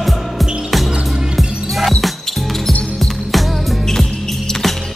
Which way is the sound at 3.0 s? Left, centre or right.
Centre.